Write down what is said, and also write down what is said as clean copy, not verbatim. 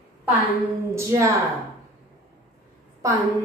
Punjab.